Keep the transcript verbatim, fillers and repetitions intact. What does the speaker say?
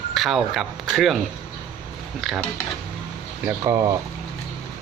เข้ากับเครื่อง นะครับ แล้วก็